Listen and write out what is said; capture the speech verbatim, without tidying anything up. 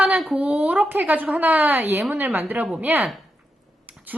그렇게 해가지고 하나 예문을 만들어 보면.